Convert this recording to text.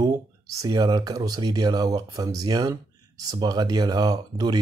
السيارة ال carrosserie ديالها واقفة مزيان، الصباغة ديالها.